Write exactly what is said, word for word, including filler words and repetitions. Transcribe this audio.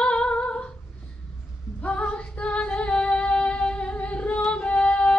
Bahtale Rome.